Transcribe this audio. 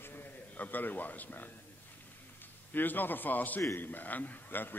A very wise man. He is not a far-seeing man, that we